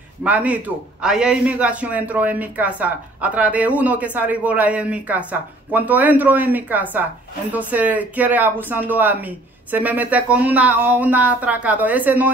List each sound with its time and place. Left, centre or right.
0.2 s a man's voice: centre